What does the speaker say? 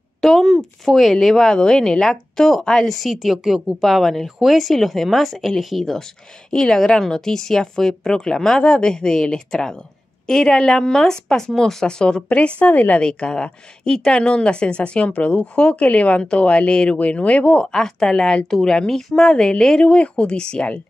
Tom fue elevado en el acto al sitio que ocupaban el juez y los demás elegidos, y la gran noticia fue proclamada desde el estrado. Era la más pasmosa sorpresa de la década, y tan honda sensación produjo que levantó al héroe nuevo hasta la altura misma del héroe judicial.